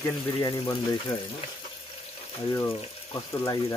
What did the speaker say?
Chicken biryani बन्दैछ हैन। यो कस्तो लागिरहेको।